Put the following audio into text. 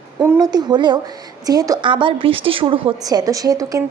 উন্নতি হলেও যেহেতু আবার বৃষ্টি শুরু হচ্ছে, তো সেহেতু কিন্তু।